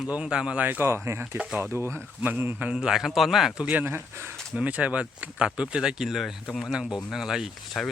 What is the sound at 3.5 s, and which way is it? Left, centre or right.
Speech, centre.